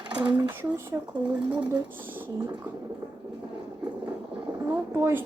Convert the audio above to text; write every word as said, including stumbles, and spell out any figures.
Переміщуся, коли буде сік. Ну, то есть.